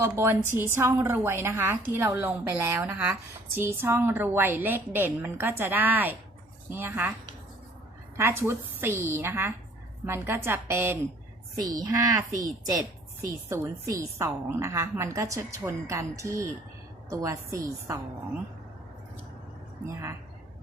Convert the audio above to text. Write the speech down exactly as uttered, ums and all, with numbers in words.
ตัวบนชี้ช่องรวยนะคะ ที่เราลงไปแล้วนะคะ ชี้ช่องรวยเลขเด่นมันก็จะได้ นี่นะคะ ถ้าชุด สี่ นะคะ มันก็จะเป็น สี่ ห้า สี่ เจ็ด สี่ ศูนย์ สี่ สอง นะคะ มันก็จะชนกันที่ตัว สี่ สอง นี่นะคะ